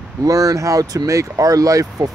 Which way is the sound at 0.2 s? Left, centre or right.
Right.